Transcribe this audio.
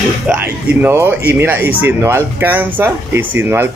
Ay, y no, y mira, y si no alcanza,